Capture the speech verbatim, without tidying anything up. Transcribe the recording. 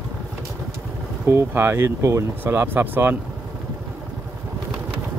ภูผาหินปูนสลับซับซ้อน